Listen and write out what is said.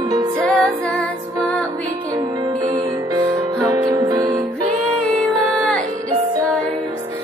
Tells us what we can be. How can we rewrite the stars?